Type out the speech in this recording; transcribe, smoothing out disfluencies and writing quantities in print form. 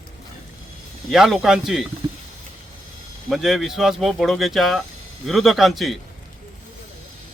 या लोकांची, म्हणजे विश्वासभाऊ बडोगेच्या विरोधकांची.